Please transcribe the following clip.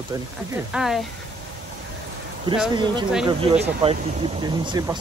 Botânico podia. Ah, é. Por isso que a gente nunca viu essa parte aqui, porque a gente sempre passou.